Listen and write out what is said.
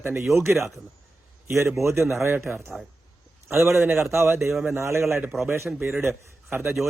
തന്നെ യോഗ്യരാക്കുന്നു. ഈ ഒരു ബോധ്യം നിറയട്ടെ കർത്താവ്. അതുപോലെ തന്നെ കർത്താവ് ദൈവമേ, നാളുകളായിട്ട് പ്രൊബേഷൻ പീരീഡ് കർത്താവ്.